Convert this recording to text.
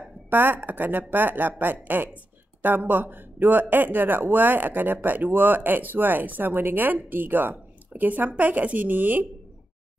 4 akan dapat 8X. Tambah 2X darab Y akan dapat 2XY sama dengan 3. Okey, sampai kat sini.